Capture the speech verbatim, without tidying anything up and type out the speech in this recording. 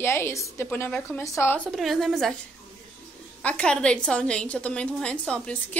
E é isso. Depois nós vai comer só a sobremesa, né, Mesaque? A cara da edição, gente. Eu também tô morrendo de sono, por isso que...